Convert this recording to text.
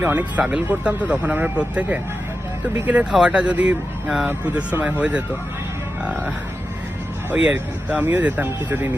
অনেক স্ট্রাগল করতাম তো তখন আমরা প্রত্যেকে, তো বিকেলের খাওয়াটা যদি পুজোর সময় হয়ে যেত, ওই আর কি। তো আমিও যেতাম খিচুড়ি।